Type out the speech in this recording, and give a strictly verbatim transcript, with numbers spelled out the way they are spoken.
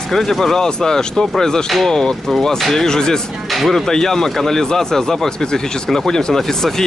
Скажите, пожалуйста, что произошло? Вот у вас, я вижу, здесь вырыта яма, канализация, запах специфический. Находимся на Софии.